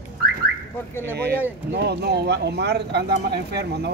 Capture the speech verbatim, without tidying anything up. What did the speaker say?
Porque le voy a... No, no, Omar anda enfermo, no.